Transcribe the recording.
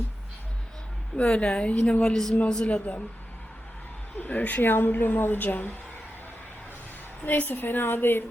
Böyle yine valizimi hazırladım. Böyle şu yağmurluğumu alacağım. Neyse, fena değil.